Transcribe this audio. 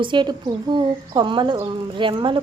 పూసేటి పువ్వు కొమ్మలు రెమ్మలు.